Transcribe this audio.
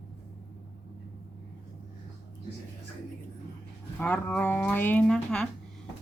อร่อยนะคะ